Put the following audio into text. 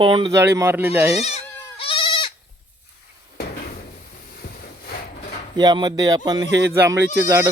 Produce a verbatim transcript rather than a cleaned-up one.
Pound जाळी मारलेली आहे. यामध्ये आपण हे जांभळीचे झाड.